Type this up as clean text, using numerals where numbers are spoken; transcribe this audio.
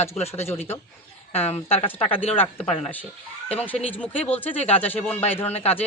কাজগুলোর সাথে জড়িত। তার কাছে টাকা দিলেও রাখতে পারে না সে, এবং সে নিজ মুখেই বলছে যে গাঁজা সেবন বা এই ধরনের কাজে।